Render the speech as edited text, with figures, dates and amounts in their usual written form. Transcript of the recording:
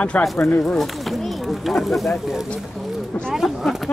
Contract for a new roof. I bet that did.